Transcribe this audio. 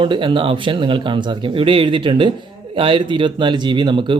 എന്ന ഓപ്ഷൻ നിങ്ങൾ കാണാൻ സാധിക്കും. ഇവിടെ എഴുതിയിട്ടുണ്ട് 1024 GB നമുക്ക്.